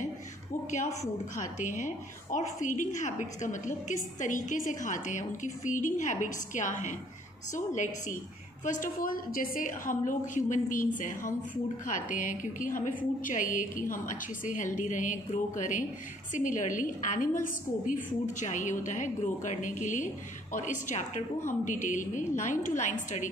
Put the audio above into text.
वो क्या फूड खाते हैं और फीडिंग हैबिट्स का मतलब किस तरीके से खाते हैं, उनकी फीडिंग हैबिट्स क्या हैं। So let's see. First of all, जैसे हम लोग ह्यूमन बीइंग्स हैं, हम फूड खाते हैं क्योंकि हमें फूड चाहिए कि हम अच्छे से हेल्दी रहें, ग्रो करें। सिमिलरली एनिमल्स को भी फूड चाहिए होता है ग्रो करने के लिए और इस चैप्टर को हम डिटेल में line to line study.